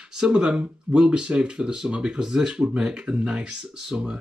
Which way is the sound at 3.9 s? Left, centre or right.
Right.